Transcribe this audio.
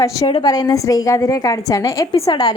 വർഷയോട് പറയുന്ന ശ്രീകാന്തിനെ കാണിച്ചാണ് എപ്പിസോഡ്.